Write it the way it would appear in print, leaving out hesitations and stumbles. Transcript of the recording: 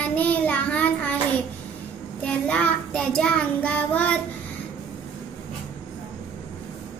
लहान आहे. त्याला त्याच्या अंगावर.